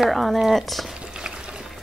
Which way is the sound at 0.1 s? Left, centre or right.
Centre.